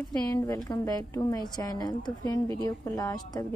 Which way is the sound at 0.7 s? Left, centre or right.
Centre.